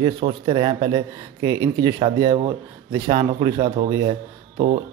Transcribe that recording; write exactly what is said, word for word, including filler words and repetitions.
ये सोचते रहे हैं पहले कि इनकी जो शादी है वो ज़ीशान रोखड़ी के साथ हो गई है, तो।